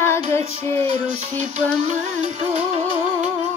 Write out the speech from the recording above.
Leagă cerul și pământul.